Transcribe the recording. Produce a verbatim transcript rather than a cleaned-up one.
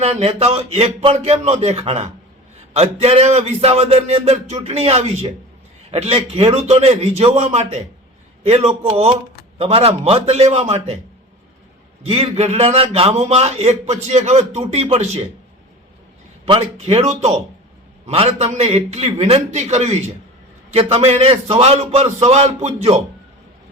નેતાઓ એક પણ કેમ ન દેખાણા? અત્યારે હવે વિસાવદરની અંદર ચૂંટણી આવી છે, એટલે ખેડૂતોને રીઝવવા માટે એ લોકો તમારા મત લેવા માટે ગીર ગઢડાના ગામોમાં એક પછી એક હવે તૂટી પડશે. પણ ખેડૂતો, મારે તમને એટલી વિનંતી કરવી છે કે તમે એને સવાલ ઉપર સવાલ પૂછજો.